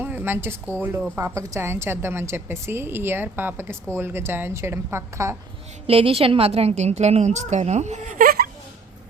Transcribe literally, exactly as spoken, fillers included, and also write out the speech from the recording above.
మంచి స్కూల్ పాపకి జాయిన్ చేద్దామని చెప్పేసి. ఈ ఇయర్ పాపకి స్కూల్కి జాయిన్ చేయడం పక్కా. లెనీషన్ మాత్రం ఇంక ఇంట్లోనే ఉంచుతాను.